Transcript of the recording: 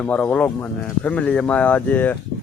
મારા વ્લોગમાં ને ફેમિલી એમાં આજે.